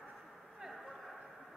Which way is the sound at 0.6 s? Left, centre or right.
Centre.